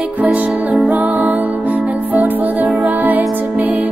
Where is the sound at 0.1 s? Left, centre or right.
Right.